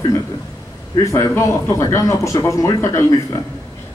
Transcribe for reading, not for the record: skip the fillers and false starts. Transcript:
Αφήνεται. Ήρθα εδώ, αυτό θα κάνω, από σεβασμό ήρθα, καληνύχτα.